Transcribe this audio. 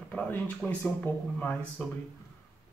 Para a gente conhecer um pouco mais sobre.